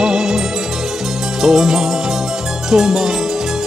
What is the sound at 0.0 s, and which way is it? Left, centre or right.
Music, centre.